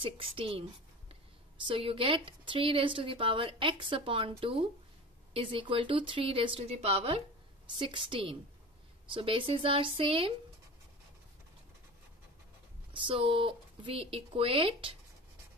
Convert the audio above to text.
16. So you get 3 raised to the power x upon 2 is equal to 3 raised to the power 16. So bases are same. So we equate.